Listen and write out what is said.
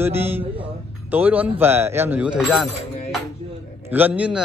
Đưa đi, tối đón về, em là có thời gian. Gần như là.